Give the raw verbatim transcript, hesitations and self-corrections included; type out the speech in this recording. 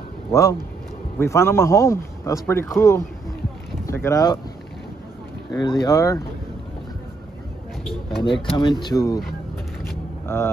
Well, we found them a home. That's pretty cool. Check it out. Here they are. And they're coming to uh,